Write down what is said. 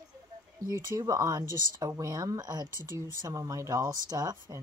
YouTube on just a whim to do some of my doll stuff.